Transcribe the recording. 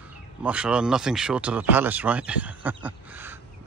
Mashallah, nothing short of a palace, right?